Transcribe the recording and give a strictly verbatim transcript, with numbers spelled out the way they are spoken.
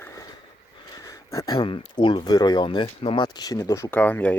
Ul wyrojony. No matki się nie doszukałem, ja.